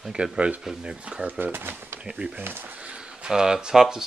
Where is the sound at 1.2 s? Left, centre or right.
Right.